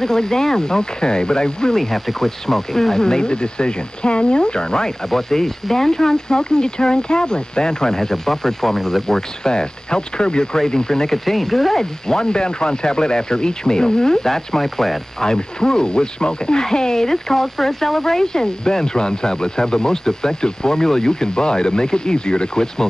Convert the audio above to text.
Physical exam. Okay, but I really have to quit smoking. I've made the decision. Can you? Darn right. I bought these. Bantron Smoking Deterrent Tablets. Bantron has a buffered formula that works fast. Helps curb your craving for nicotine. Good. One Bantron tablet after each meal. That's my plan. I'm through with smoking. Hey, this calls for a celebration. Bantron tablets have the most effective formula you can buy to make it easier to quit smoking.